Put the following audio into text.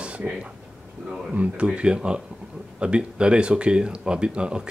Okay. No, 2 p.m. A bit like that is okay. A bit okay.